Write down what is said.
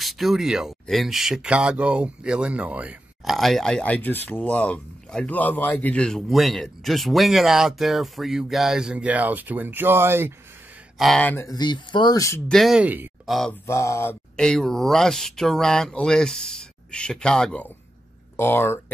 Studio in Chicago, Illinois. I just love, I could just wing it. Just wing it out there for you guys and gals to enjoy on the first day of a restaurantless Chicago, or